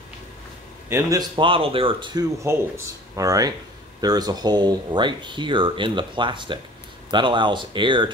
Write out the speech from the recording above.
In this bottle, there are two holes, all right? There is a hole right here in the plastic. That allows air to